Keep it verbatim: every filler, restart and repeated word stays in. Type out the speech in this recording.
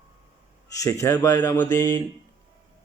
Şeker Bayramı değil.